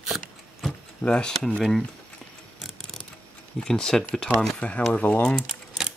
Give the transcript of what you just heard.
That, and then you can set the time for however long.